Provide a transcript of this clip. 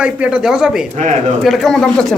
এই পেয়ারটা দেওয়া যাবে? হ্যাঁ, দেওয়া যাবে। পেয়ারটা কেমন দাম চাচ্ছেন?